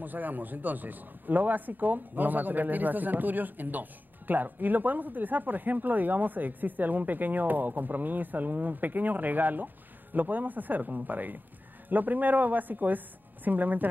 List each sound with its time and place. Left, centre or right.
0.0 s speech: right